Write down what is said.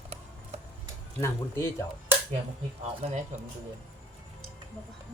นั่งบุญตีเจ้า เขี่ยบักพริกออกมาแหน่ ชมดูเลย บอกว่า